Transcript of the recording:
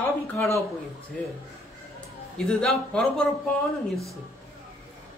சாவி காணா போயிடுச்சு. இதுதான் பரபரப்பான நியூஸ்.